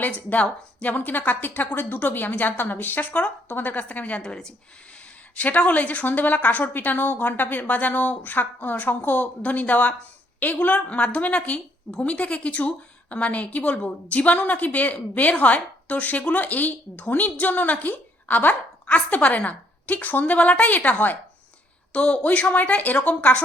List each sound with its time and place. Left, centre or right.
0.0 s a woman's voice: left
4.2 s speech: centre
5.4 s a woman's voice: left
21.9 s a woman's voice: left